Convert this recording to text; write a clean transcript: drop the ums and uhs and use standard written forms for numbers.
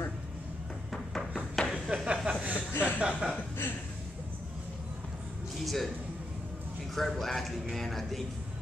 He's an incredible athlete, man. I think